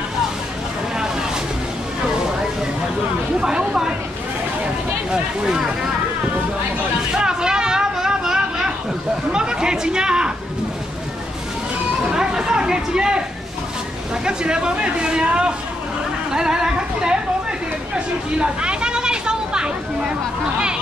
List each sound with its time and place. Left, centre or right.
3.3 s speech: centre
5.1 s speech: centre
7.2 s a sound: centre
9.3 s speech: centre
12.1 s speech: centre
14.2 s speech: centre
17.9 s a sound: centre